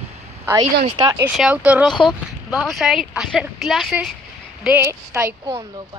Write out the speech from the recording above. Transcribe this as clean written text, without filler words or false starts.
Ahí donde está ese auto rojo, vamos a ir a hacer clases de taekwondo.